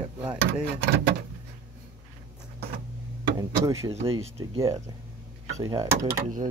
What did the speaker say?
Like this, and pushes these together. See how it pushes those?